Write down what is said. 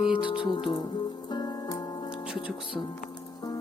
Tutulduğu çocuksun.